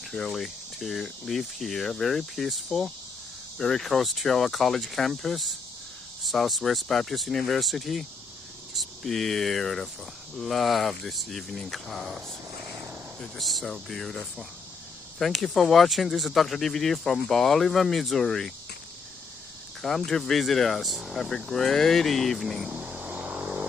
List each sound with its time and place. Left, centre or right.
0.1 s speech: centre
19.8 s speech: centre
22.7 s vehicle: centre